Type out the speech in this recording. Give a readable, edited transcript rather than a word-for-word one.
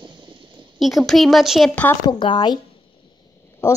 You can pretty much hear Purple Guy.